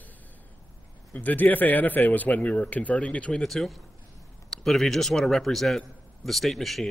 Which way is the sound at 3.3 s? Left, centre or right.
Centre.